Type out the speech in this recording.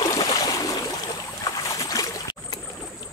(no speech)